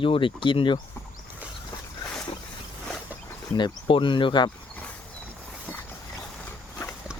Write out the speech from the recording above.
อยู่ได้กินอยู่ ได้ป่นอยู่ครับ